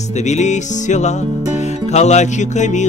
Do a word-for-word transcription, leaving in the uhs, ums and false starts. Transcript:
Выставили из села калачиками.